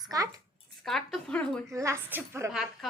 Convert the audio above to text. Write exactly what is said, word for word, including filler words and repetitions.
Skirt. Skirt তো পরাবো। লাস্টে পরাবো। ভাত খাওয়া।